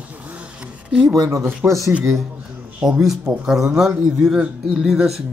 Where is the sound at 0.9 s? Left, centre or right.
Centre.